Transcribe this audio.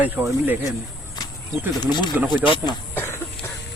সবাই মিলে খাই এমনি। উঠে তো কোনো বুঝতো না, কইতে পারতো না।